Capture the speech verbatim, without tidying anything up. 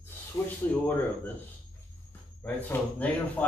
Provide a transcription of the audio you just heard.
Switch the order of this, right? So negative five.